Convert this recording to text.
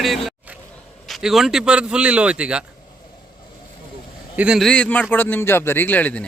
ಈಗ ಒಂದು ಟಿಪ್ಪರ್ದು ಫುಲ್ ಇಲ್ಲ ಹೋಯ್ತು. ಈಗ ಇದನ್ನ ಇದು ಮಾಡ್ಕೊಡೋದು ನಿಮ್ಮ ಜವಾಬ್ದಾರಿ, ಈಗಲೇ ಹೇಳಿದ್ದೀನಿ.